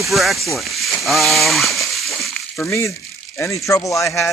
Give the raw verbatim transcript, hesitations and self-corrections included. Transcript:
Super excellent. Um, for me, any trouble I had.